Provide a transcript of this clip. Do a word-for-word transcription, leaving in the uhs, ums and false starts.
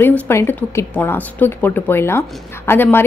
Use பண்ணிவிட்டு தூக்கிட்டு போகலாம், தூக்கி போட்டு போயிடலாம். அந்த மாதிரி.